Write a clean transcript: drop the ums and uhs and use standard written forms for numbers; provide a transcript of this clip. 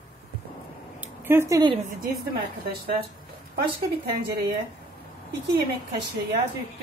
Köftelerimizi dizdim arkadaşlar. Başka bir tencereye 2 yemek kaşığı yağ döktüm.